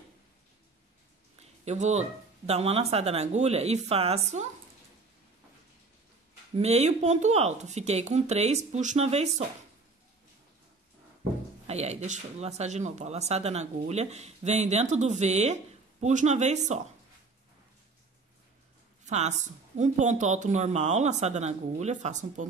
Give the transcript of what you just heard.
Eu vou dar uma laçada na agulha e faço meio ponto alto. Fiquei com 3, puxo na vez só. Aí, deixa eu laçar de novo, ó, laçada na agulha, venho dentro do V, puxo na vez só. Faço um ponto alto normal, laçada na agulha, faço um ponto.